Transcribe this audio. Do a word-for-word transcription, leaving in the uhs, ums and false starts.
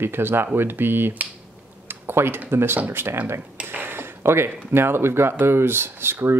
because that would be quite the misunderstanding. Okay, now that we've got those screws